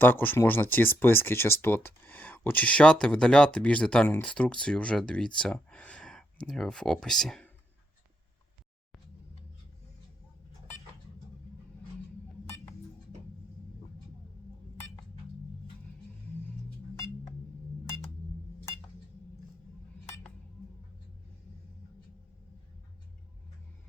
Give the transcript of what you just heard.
Також можна ці списки частот очищати, видаляти, більш детальну інструкцію вже дивіться в описі.